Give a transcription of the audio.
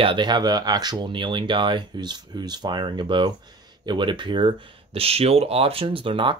Yeah, they have an actual kneeling guy who's firing a bow, it would appear. The shield options, they're not